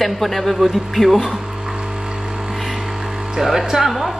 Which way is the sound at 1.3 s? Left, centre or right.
Centre.